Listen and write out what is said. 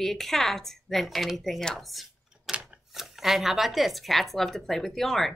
Be a cat than anything else. And how about this? Cats love to play with yarn.